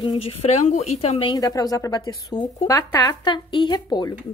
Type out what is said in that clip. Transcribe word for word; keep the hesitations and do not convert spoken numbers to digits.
De frango e também dá pra usar pra bater suco, batata e repolho.